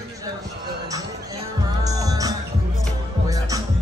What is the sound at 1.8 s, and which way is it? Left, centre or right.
Music, centre.